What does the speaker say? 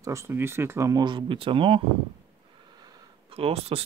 Так что действительно, может быть, оно просто с